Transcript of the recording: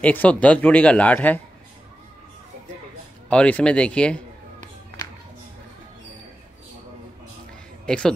110 जोड़ी का लाट है और इसमें देखिए 100।